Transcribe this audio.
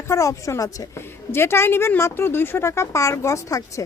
দেখার অপশন আছে। যেটাই নেবেন মাত্র 200 টাকা পার গজ থাকছে।